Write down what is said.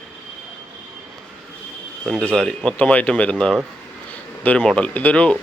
Print sari മൊത്തമായിട്ടും വരുന്നതാണ്. ഇതൊരു model. ഇതൊരു